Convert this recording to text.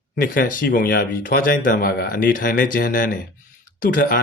နှစ်ခန့်ရှိပုံရပြီးထွားကျိုင်းသန်မာကာအနေထိုင်လဲကြမ်းတမ်းတယ်။သူ့ထက်အာ